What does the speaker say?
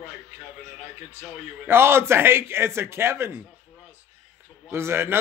Right, Kevin, and I can tell you. Oh, it's a Kevin. There's another.